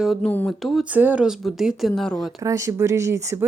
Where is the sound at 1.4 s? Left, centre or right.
Centre.